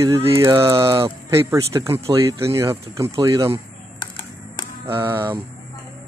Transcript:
The papers to complete, and you have to complete them.